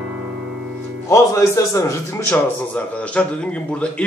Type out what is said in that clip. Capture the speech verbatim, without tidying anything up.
Ondan sonra isterseniz ritimli çalarsınız arkadaşlar. Dediğim gibi burada.